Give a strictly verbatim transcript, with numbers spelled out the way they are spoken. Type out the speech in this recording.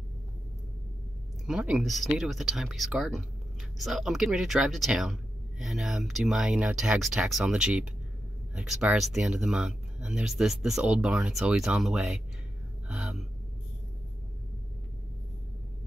Good morning, this is Nita with the Timepiece Garden. So I'm getting ready to drive to town and um, do my, you know, tags tax on the Jeep. It expires at the end of the month. And there's this, this old barn, it's always on the way. Um,